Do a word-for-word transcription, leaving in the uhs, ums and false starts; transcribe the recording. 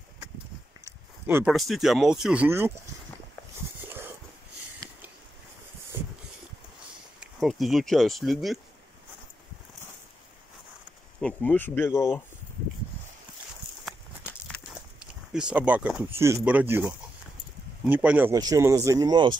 Ой, простите, я молчу, жую. Вот изучаю следы. Вот мышь бегала. И собака тут все избородила. Непонятно, чем она занималась.